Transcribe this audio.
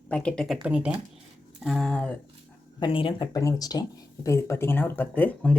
பாக்கெட்டை கட் பண்ணிட்டேன். பன்னீரும் கட் பண்ணி வச்சுட்டேன். இப்போ இதுக்கு பார்த்திங்கன்னா ஒரு 10 முந்திரி.